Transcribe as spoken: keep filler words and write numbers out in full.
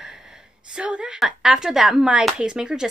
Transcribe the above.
So that after that, my pacemaker just